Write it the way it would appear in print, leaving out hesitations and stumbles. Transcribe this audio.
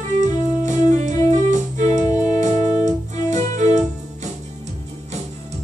(no speech)